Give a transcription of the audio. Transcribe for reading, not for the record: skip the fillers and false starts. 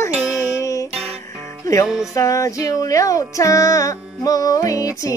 去，两三就了茶妹子。